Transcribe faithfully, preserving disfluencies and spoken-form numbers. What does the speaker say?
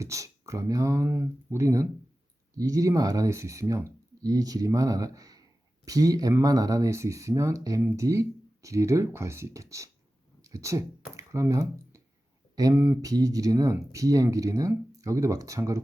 그치? 그러면 우리는 이 길이만 알아낼 수 있으면, 이 길이만 알아, 비엠만 알아낼 수 있으면 엠디 길이를 구할 수 있겠지. 그치? 그러면 엠비 길이는, 비엠 길이는 여기도 마찬가지로.